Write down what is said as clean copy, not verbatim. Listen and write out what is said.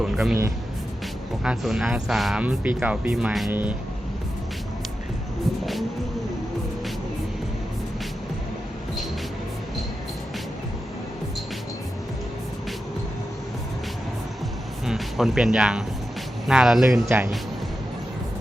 ก็มี 650 R3 ปีเก่าปีใหม่ คนเปลี่ยนยาง น่าละลื่นใจ